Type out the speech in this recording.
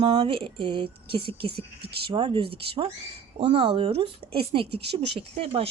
Mavi kesik kesik dikiş var, düz dikiş var. Onu alıyoruz. Esnek dikişi bu şekilde.